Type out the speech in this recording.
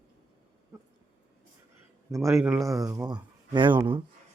இந்த மாதிரி நல்லா வேகணும்.